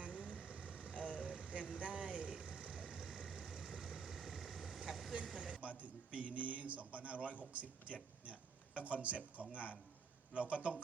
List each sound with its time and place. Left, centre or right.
0.0 s vehicle: right; by 5.5 s centre
5.6 s a man's voice: right